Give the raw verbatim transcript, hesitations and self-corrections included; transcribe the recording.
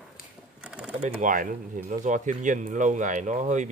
Cái bên ngoài nó thì nó do thiên nhiên lâu ngày nó hơi.